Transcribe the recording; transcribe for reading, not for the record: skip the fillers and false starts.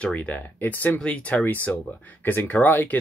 There. It's simply Terry Silver, because in Karate Kid